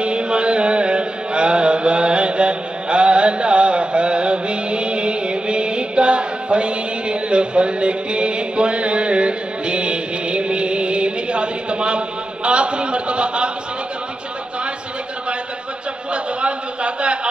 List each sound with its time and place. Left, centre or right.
0.0 s chant: right
12.4 s a sound: right
16.1 s a man's voice: right